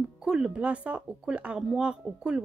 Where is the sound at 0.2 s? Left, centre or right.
Centre.